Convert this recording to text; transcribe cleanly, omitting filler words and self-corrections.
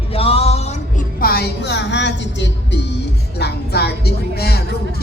ย้อนไปเมื่อ 57 ปี๋ หลังจากตี้คุณแม่รุ่งท